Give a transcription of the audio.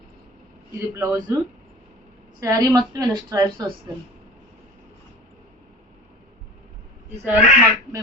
ఇది బ్లౌజు. శారీ మొత్తం ఇలా స్ట్రైప్స్ వస్తాయి. ఈ శారీస్ మేము.